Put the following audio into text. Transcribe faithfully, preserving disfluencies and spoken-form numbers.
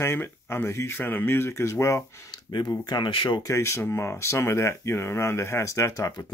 I'm a huge fan of music as well. Maybe we'll kind of showcase some, uh, some of that, you know, around the hats, that type of thing.